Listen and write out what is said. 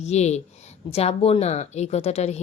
যাব না এই কথাটার।